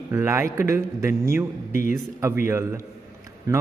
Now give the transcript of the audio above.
Liked the new dish avial.